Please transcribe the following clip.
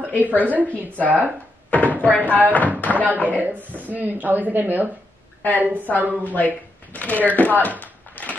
A frozen pizza, or I have nuggets. Always a good move. And some like tater tot.